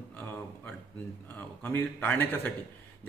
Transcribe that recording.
कमी टाळण्याच्यासाठी.